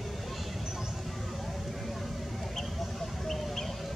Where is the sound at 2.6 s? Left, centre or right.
Centre.